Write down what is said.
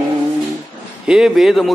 हे वेद।